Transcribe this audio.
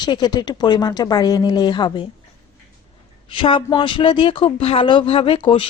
সেক্ষেত্রে একটু পরিমাণটা বাড়িয়ে নিলেই হবে। সব মশলা দিয়ে খুব ভালোভাবে কষিয়ে।